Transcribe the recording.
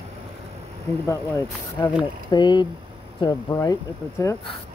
Think about like having it fade to bright at the tip.